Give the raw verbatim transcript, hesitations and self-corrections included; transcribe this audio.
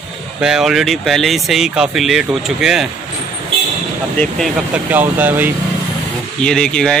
वह ऑलरेडी पहले ही से ही काफ़ी लेट हो चुके हैं। अब देखते हैं कब तक क्या होता है भाई। ये देखिएगा।